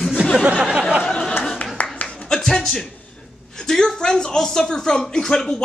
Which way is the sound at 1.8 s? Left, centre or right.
Left.